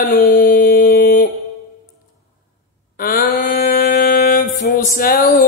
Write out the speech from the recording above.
أنفسهم.